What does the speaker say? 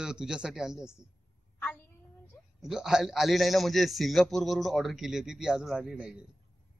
तुझ्यासाठी आणली असती. आली नाही म्हणजे? अगं, आली नाही ना म्हणजे सिंगापूर वरून ऑर्डर केली होती, ती अजून आली नाही.